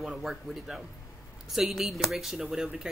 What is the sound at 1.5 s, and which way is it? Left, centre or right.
Speech, centre.